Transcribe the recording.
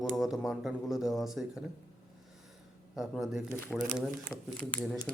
গুণগত মানটানগুলো দেওয়া আছে এখানে, আপনারা দেখলে পড়ে নেবেন, সব কিছু জেনে শুনে।